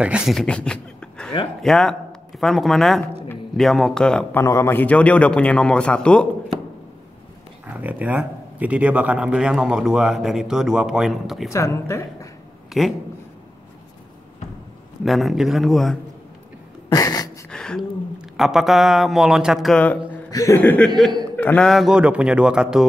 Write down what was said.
Ke sini. Ya. Ya, Ivan mau kemana? Dia mau ke panorama hijau. Dia udah punya nomor 1. Nah, lihat ya. Jadi dia bakal ambil yang nomor 2 dan itu 2 poin untuk Ivan. Cantik. Oke. Dan giliran gua. Apakah mau loncat ke? Karena gua udah punya 2 kartu.